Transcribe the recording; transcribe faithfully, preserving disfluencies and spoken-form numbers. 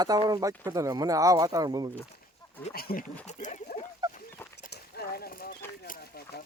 વાતાવરણ બાકી ખતરનાક. મને આ વાતાવરણ બહુ.